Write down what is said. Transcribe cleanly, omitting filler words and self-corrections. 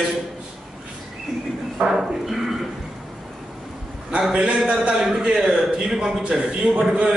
నాకు పెళ్ళైన తర్వాత వాళ్ళ ఇంటికి టీవీ పంపించాడు. టీవీ పట్టుకొని.